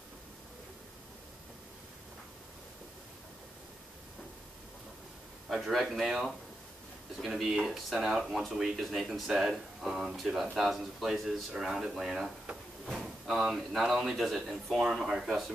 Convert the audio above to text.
Our direct mail is going to be sent out once a week, as Nathan said, to about thousands of places around Atlanta. Not only does it inform our customers,